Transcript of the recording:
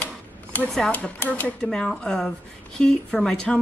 Puts out the perfect amount of heat for my